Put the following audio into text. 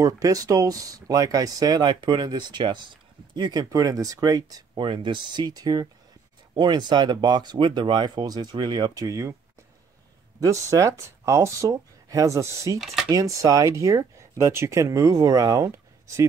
For pistols, like I said, I put in this chest. You can put in this crate or in this seat here or inside the box with the rifles. It's really up to you. This set also has a seat inside here that you can move around. See,